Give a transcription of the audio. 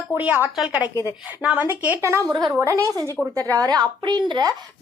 கூடிய ஆற்றல் கிடைக்குது. நான் வந்து கேட்டேன்னா முருகர் உடனே செஞ்சு கொடுத்துட்றாரு அப்படின்ற.